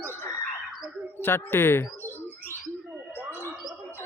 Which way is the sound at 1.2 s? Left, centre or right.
Left.